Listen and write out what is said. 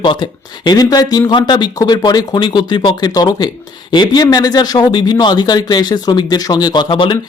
পথে। এদিন প্রায় 3 ঘন্টা বিক্ষোভের পরে খনি কর্তৃপক্ষের তরফে এপিএম ম্যানেজার সহ বিভিন্ন আধিকারিকরা এসে শ্রমিকদের সঙ্গে কথা বলেন।